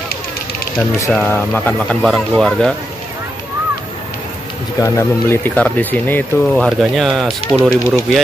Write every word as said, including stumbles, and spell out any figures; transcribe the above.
Dan bisa makan-makan bareng keluarga. Jika Anda membeli tikar di sini itu harganya sepuluh ribu rupiah.